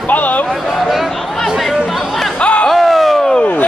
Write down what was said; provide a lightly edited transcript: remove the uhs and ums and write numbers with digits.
Follow. Oh!